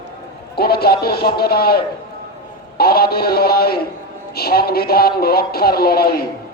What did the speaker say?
কোন জাতির সঙ্গে নয়, আমাদের লড়াই সংবিধান রক্ষার লড়াই।